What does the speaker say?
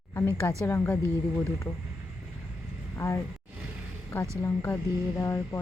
আমি কাঁচা লঙ্কা দিয়ে দেবো দুটো। আর কাঁচা লঙ্কা দিয়ে দেওয়ার পর।